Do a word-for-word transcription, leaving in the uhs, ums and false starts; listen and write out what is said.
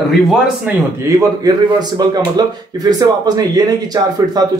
Reverse नहीं होती है। इरिवर्सिबल का मतलब कि फिर से वापस नहीं, ये नहीं कि चार फीट था तो।